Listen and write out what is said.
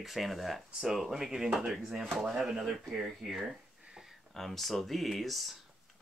Big fan of that. So let me give you another example. I have another pair here. So these